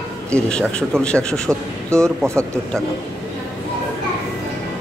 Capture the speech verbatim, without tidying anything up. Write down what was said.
তিরিশ, একশো চল্লিশ, একশো সত্তর, পঁচাত্তর টাকা।